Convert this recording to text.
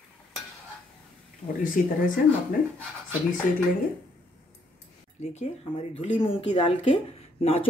और इसी तरह से हम अपने सभी सेक लेंगे। देखिए हमारी धुली मूंग की दाल के नाचो।